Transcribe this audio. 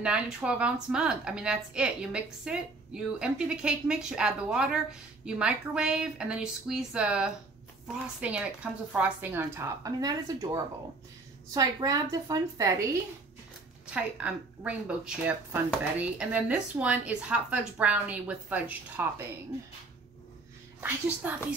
9 to 12 ounce mug. I mean, that's it. You mix it, you empty the cake mix, you add the water, you microwave, and then you squeeze the frosting, and it comes with frosting on top. I mean, that is adorable. So I grabbed a Funfetti, type rainbow chip Funfetti, and then this one is hot fudge brownie with fudge topping. I just thought these